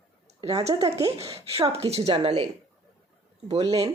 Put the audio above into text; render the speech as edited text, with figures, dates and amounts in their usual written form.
রাজা তাকে সব কিছু জানালেন, বললেন,